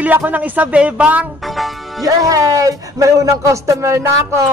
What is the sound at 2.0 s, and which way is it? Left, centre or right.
Speech, right.